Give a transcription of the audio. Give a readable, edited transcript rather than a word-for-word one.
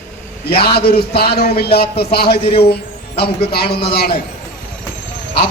യാതൊരു സ്ഥാനവുമില്ലാത്ത സാഹചര്യവും നമുക്ക് കാണുന്നതാണ്.